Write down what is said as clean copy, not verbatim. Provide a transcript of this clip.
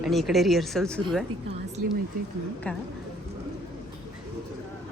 आणि इकडे रिहर्सल सुरू आहे. ती का असली माहिती आहे का? का?